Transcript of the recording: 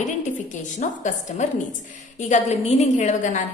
Identification of customer needs. ಈಗಾಗಲೇ meaning ಹೇಳುವಾಗ ನಾನು.